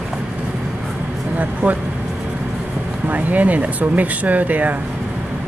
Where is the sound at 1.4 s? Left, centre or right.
Right.